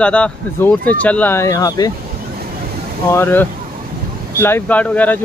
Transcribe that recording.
ज़्यादा ज़ोर से चल रहा है यहाँ पे। और लाइफ गार्ड वगैरह जो।